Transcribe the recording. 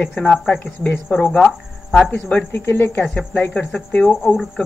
Selection आपका किस base पर होगा, आप इस भर्ती के लिए कैसे अप्लाई कर सकते हो और कब।